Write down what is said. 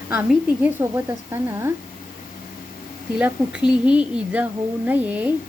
आम्ही तिघे सोबत असताना तिला कुठलीही इजा होऊ नये.